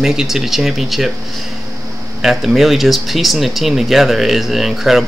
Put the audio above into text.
Make it to the championship after merely just piecing the team together is an incredible.